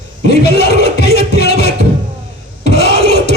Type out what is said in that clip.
ನೀವೆಲ್ಲರೂ ಕೈ ಎತ್ತಿ ಹೇಳಬೇಕು, ಪ್ರಧಾನಮಂತ್ರಿ.